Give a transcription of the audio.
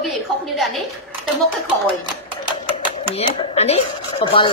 វាខុសគ្នាដូចអានេះទៅមុខទៅក្រោយនេះអានេះបវល។